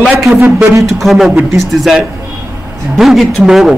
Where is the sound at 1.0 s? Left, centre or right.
Centre.